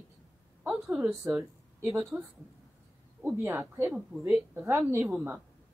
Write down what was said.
entre le sol et votre front. Ou bien après, vous pouvez ramener vos mains.